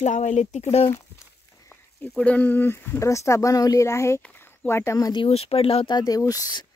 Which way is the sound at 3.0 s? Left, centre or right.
Left.